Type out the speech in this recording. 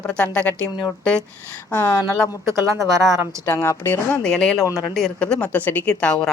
அப்புறம் தண்டை கட்டி பண்ணி விட்டு நல்லா முட்டுக்கெல்லாம் அந்த வர ஆரம்பிச்சிட்டாங்க. அப்படி இருந்தும் அந்த இலையில 1 2 இருக்கிறது மற்ற செடிக்கு தாவுறாங்க.